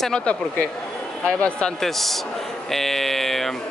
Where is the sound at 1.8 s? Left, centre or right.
Centre.